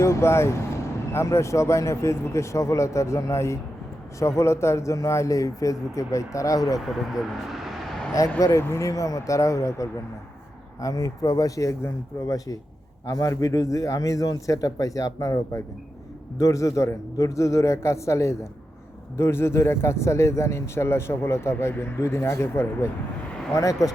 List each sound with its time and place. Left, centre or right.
0.0 s speech: left
6.7 s speech: centre
8.5 s a man's voice: left
13.1 s a man's voice: left
23.6 s a man's voice: left